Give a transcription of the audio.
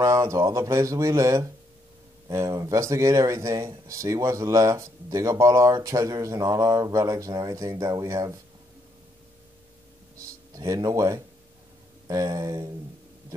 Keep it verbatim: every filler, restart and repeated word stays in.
Around to all the places we live and investigate everything, see what's left, dig up all our treasures and all our relics and everything that we have hidden away, and.